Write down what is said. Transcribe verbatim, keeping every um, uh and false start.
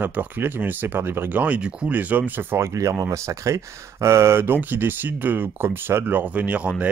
Un peu reculé, qui est menacé par des brigands, et du coup les hommes se font régulièrement massacrer. Euh, donc il décide de, comme ça de leur venir en aide.